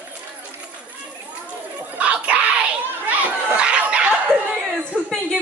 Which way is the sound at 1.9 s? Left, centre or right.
Right.